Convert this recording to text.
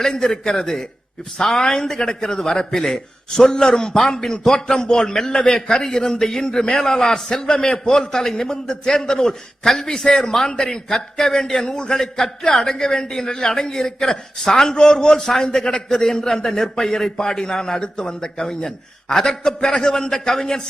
விளைந்திருக்கிறது, சாய்ந்து கிடக்கிறது வரப்பிலே. சொல்லரும் பாம்பின் தோற்றம் போல் மெல்லவே கரு இருந்து இன்று மேலாளார் செல்வமே போல் தலை நிமிர்ந்து சேர்ந்த நூல் கல்வி சேர் மாந்தரின் கற்க வேண்டிய நூல்களை கற்று அடங்க வேண்டிய நிலையில் அடங்கி இருக்கிற சான்றோர் போல் சாய்ந்து கிடக்குது என்று அந்த நெற்பயிரை பாடினான் அடுத்து வந்த கவிஞன். அதற்கு பிறகு வந்த கவிஞன்.